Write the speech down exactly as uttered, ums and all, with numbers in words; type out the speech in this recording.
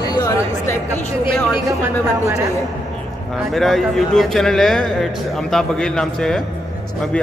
और इस टाइप की इशू में और भी फिल्में बननी चाहिए। हाँ, मेरा यूट्यूब चैनल है, it's Amitabh Baghel नाम से है। मैं भी।